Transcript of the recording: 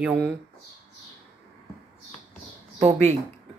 Yung tubig.